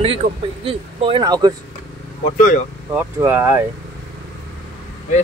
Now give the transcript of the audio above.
Iki kopi iki kok enak, Gus. Padha ya. Padha ae.